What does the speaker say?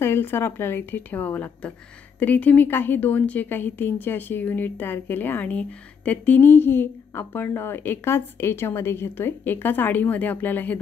सैलसर आपल्याला इथे ठेवावं लागतं. तर इथे मी काही 2चे काही 3चे असे युनिट तयार केले आणि त्या तिन्हीही आपण एकाच याच्यामध्ये घेतोय, एकाच आढीमध्ये आपल्याला हे.